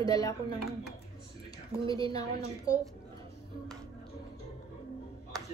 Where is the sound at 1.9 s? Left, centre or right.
Centre.